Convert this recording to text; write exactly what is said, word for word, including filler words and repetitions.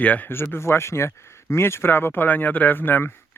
Żeby właśnie mieć prawo palenia drewnem.